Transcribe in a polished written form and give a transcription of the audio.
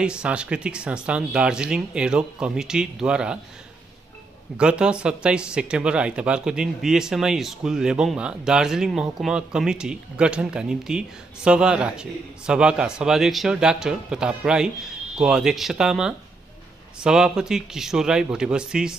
सांस्कृतिक संस्थान दार्जिलिङ एडोक कमिटीद्वारा गत 27 सेप्टेम्बर आइतबारको दिन बीएसएमआई स्कुल लेबोङमा दार्जिलिङ महकुमा कमिटी गठनका निम्ति सभा राखियो। सभाका सभाध्यक्ष डाक्टर प्रताप राईको अध्यक्षतामा सभापति किशोर राई भोटेबस्ती।